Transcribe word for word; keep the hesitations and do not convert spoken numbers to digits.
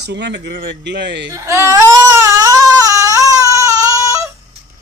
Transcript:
Aso nga nagre-regla eh. Ah!